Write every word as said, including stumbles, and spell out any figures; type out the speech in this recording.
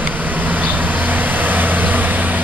(no speech)